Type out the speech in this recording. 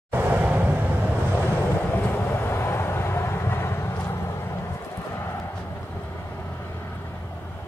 (no speech)